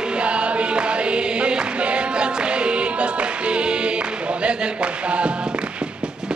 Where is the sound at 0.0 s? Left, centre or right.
Right.